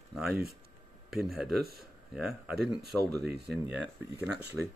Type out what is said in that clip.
Now I use pin headers, yeah. I didn't solder these in yet, but you can actually